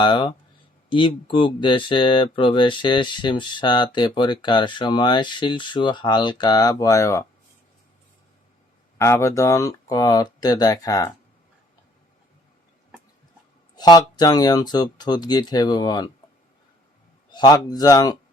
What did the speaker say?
입국 দেশে প্রবেশের 심사 তে পরীক্ষার সময় 실수 হালকা বয় আবেদন করতে দেখা। 확장 연습 듣기 대부분। 확장।